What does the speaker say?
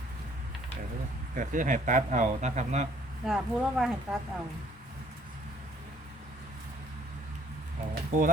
ก็คือให้ตัดเอานะครับเนาะ จ้าผู้เราว่าให้ตัดเอา อ๋อปู